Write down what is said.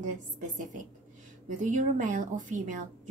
Specific. Whether you're a male or female,